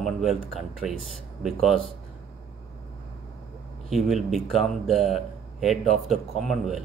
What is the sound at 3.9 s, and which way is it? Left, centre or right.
Speech, centre.